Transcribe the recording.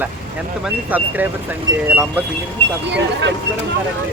ఎంతమంది సబ్స్క్రైబర్స్ అంటే లంబసింగి నుంచి సబ్స్క్రైబర్స్ కలుస్తూనే ఉన్నారండి.